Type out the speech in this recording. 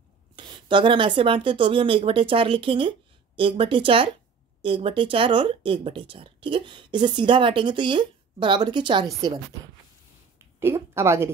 तो अगर हम ऐसे बांटते तो भी हम 1/4 लिखेंगे, 1/4, 1/4 और 1/4, ठीक है। इसे सीधा बांटेंगे तो ये बराबर के 4 हिस्से बनते हैं, ठीक है। अब आगे।